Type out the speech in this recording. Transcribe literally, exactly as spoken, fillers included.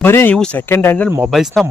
ಬರೀ ನೀವು second hand mobiles ನ.